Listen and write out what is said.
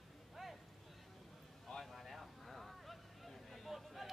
อ้อยมาแล้ว มาแล้วเหรอ?